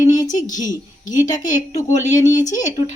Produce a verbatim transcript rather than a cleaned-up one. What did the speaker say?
নিয়েছি ঘি, ঘিটাকে একটু গলিয়ে নিয়েছি, একটু।